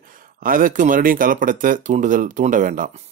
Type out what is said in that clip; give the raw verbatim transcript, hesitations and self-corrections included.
அதற்கு மறுபடியும் கலப்படத்தை தூண்டுதல் தூண்ட வேண்டாம்.